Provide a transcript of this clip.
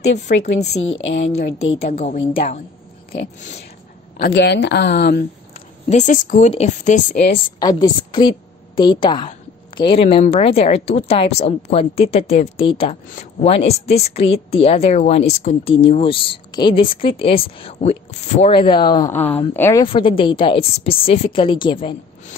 Frequency and your data going down. Okay, again, this is good if this is a discrete data. Okay, remember there are two types of quantitative data. One is discrete, the other one is continuous. Okay, discrete is for the area for the data, it's specifically given.